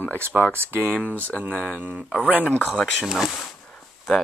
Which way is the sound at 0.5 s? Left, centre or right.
Right.